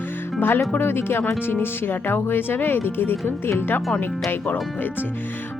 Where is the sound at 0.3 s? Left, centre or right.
Left.